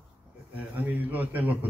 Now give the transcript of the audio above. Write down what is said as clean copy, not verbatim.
אני לא אתן לו.